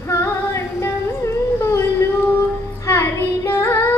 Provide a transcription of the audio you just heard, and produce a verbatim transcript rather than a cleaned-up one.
బ్రహ్మాండంబులు హరినా.